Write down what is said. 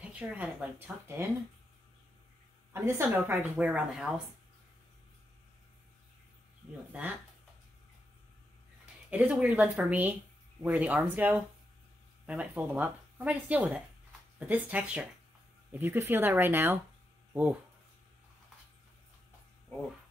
Picture had it like tucked in. I mean, this is something I would probably just wear around the house. You like that? It is a weird length for me where the arms go, but I might fold them up, or I might just deal with it. But this texture, if you could feel that right now, oh. Oh.